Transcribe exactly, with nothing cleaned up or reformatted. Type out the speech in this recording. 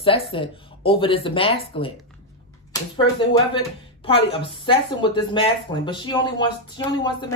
Obsessing over this masculine. This person, whoever, probably obsessing with this masculine, but she only wants, she only wants the